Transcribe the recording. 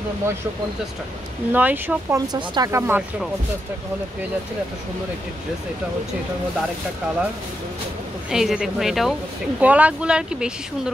950 টাকা। 950 টাকা মাত্র। 950 টাকা হলে পেয়ে যাচ্ছেন এত সুন্দর একটি ড্রেস। এটা হচ্ছে, এটার মধ্যে আরেকটা কালার। এই যে দেখুন, এটাও গলাগুলো আর কি বেশি সুন্দর।